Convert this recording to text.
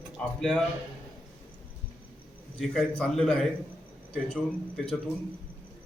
आपल्या जे काही चाललेलं आहे त्याच्यातून.